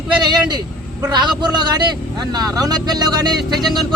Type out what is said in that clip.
Enquiry చేయండి. ఇప్పుడు రాగపూర్లో కానీ, రఘునాథ్పల్లిలో కానీ, స్టేషన్.